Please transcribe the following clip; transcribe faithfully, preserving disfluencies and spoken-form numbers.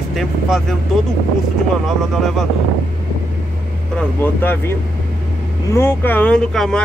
Tempo fazendo todo o curso de manobra do elevador. O transbordo tá vindo. Nunca ando com a máquina.